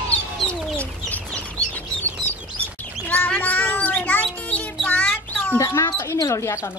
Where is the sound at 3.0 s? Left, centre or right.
Left.